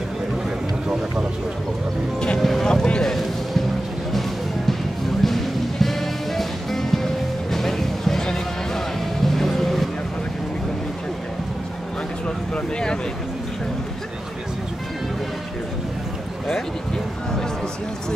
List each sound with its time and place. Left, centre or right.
2.1 s a sound: centre
2.4 s boat: centre
2.7 s boat: centre
4.1 s music: centre
12.5 s vehicle: centre